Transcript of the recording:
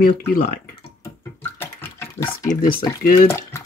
Milk you like. Let's give this a good